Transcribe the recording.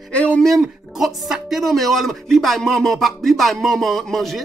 E yo menm, kòb sa k te nan men yo a, li bay manman, li bay manman manje.